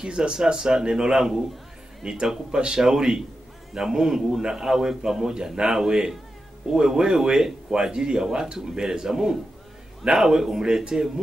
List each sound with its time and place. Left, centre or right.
0.0 s a man's voice: right